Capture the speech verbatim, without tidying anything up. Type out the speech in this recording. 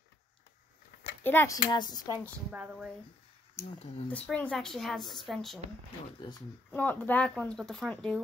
It actually has suspension, by the way. No, it doesn't. The springs actually has suspension. No, it doesn't. Not the back ones, but the front do.